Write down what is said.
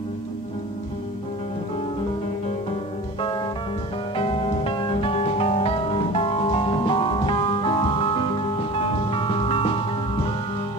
(no speech)